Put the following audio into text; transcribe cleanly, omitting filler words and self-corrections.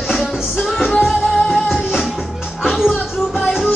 Can survive. I walk through by.